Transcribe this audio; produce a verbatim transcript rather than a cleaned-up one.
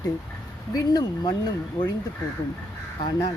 விண்ணும் மண்ணும் ஒழிந்து போகும். ஆனால்.